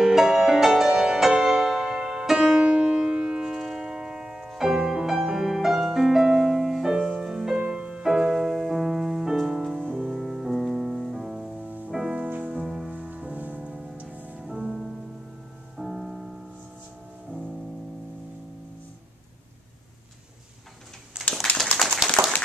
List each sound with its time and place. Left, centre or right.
0.0 s music: centre
12.9 s music: right
14.4 s music: centre
21.7 s a sound: centre